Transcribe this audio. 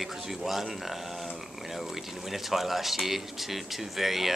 Because we won, we didn't win a tie last year. Two very